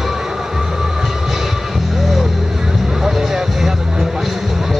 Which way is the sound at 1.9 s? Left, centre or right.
Centre.